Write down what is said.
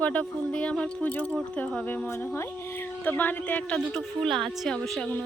কটা ফুল দিয়ে আমার পুজো করতে হবে মনে হয়। তো বাড়িতে একটা দুটো ফুল আছে অবশ্য এখনও।